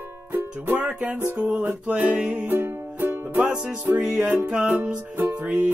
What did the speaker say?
To work and school and play. The bus is free and comes 3.